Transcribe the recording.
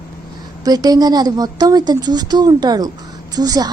పెట్టేయంగానే అది మొత్తం ఇతను చూస్తూ ఉంటాడు. చూసి.